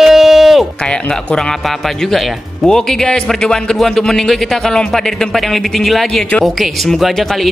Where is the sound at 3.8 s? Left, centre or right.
Centre.